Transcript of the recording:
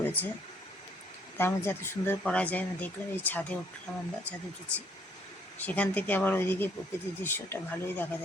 করেছে। তার মধ্যে এত সুন্দর করা যায়, আমি দেখলাম। এই ছাদে উঠলাম আমরা, ছাদে উঠেছি। সেখান থেকে আবার ওইদিকে প্রকৃতির দৃশ্যটা ভালোই দেখা যাচ্ছে।